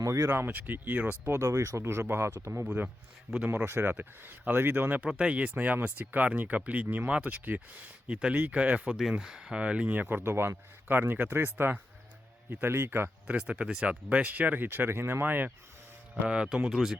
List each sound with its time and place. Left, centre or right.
0.0 s speech: right
0.3 s speech: right
1.3 s speech: right
2.6 s speech: right
3.5 s speech: right
5.0 s speech: centre
10.2 s speech: right
13.2 s speech: centre
16.2 s speech: centre
16.6 s speech: centre